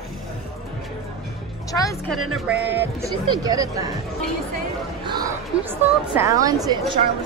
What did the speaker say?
Charlie's cutting her bread. She's so good at that. What do you say? You're so talented, Charlie.